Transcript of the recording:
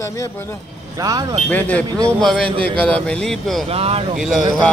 También, pues, ¿no? Claro, vende pluma, vende caramelitos. Claro. Y los